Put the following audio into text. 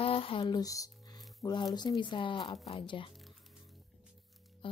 Halus. Gula halusnya bisa apa aja.